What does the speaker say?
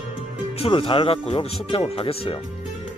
추를 달 갖고 여기 수평으로 하겠어요.